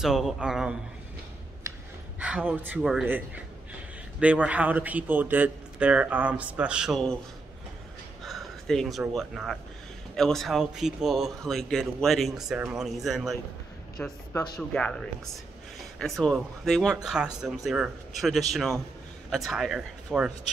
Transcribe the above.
So, how to word it? They were how the people did their special things or whatnot. It was how people like did wedding ceremonies and like just special gatherings. And so they weren't costumes, they were traditional attire for